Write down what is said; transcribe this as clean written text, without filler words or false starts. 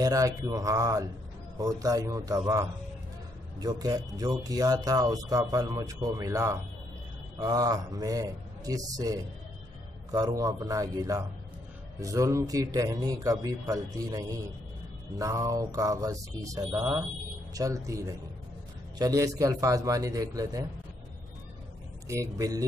मेरा क्यों हाल होता यूं तबाह, जो किया था उसका फल मुझको मिला, आह मैं किससे करूं अपना गिला। जुल्म की टहनी कभी फलती नहीं, नाव कागज़ की सदा चलती नहीं। चलिए इसके अल्फाज मानी देख लेते हैं। एक बिल्ली।